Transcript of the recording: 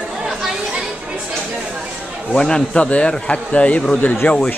وننتظر حتى يبرد الجو.